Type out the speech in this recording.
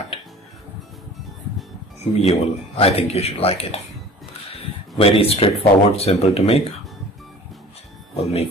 I think you should like it. Very straightforward, simple to make. We'll make.